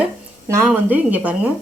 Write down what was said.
நான் வந்து இங்கே பாருங்கள்.